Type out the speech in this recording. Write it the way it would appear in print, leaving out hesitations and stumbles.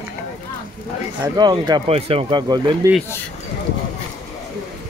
La Conca, poi siamo qua a Golden Beach.